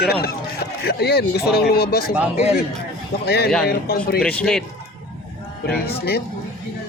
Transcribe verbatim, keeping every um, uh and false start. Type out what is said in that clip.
Ayan, gusto nang lumabas. Bangle. Ayan, Ayan, mayroon pang bracelet. Bracelet. Bracelet.